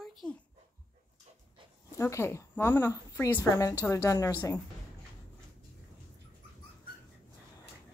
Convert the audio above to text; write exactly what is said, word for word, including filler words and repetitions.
Working. Okay, well, I'm gonna freeze for a minute till they're done nursing.